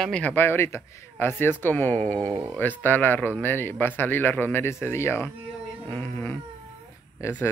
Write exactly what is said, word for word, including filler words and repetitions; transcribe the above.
Mija, vaya ahorita. Así es como está la Rosemary. Va a salir la Rosemary ese día, ¿va? Uh-huh. Ese.